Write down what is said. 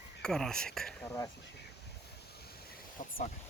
Карасик. Карасик. Подсак.